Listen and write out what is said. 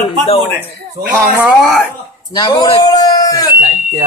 Hàng rồi. Nhà vô địch.